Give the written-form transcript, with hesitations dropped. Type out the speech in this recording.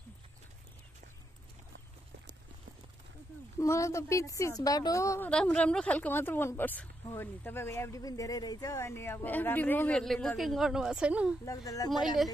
मलाई त पिच सिच बाटो राम्रो राम्रो खालको मात्र मनपर्छ। हो नि, तपाईँको एफडी पनि धेरै रहेछ। अनि अब एफडी मम्मीहरूले बुकिङ गर्नुभएको छैन, मैले।